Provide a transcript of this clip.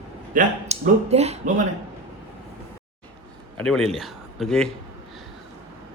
Blue blue മോനെ, അടിപൊളിയല്ലേ? Okay.